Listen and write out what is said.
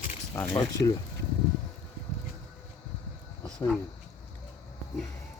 Saniye. Açılıyor. Aslan gibi.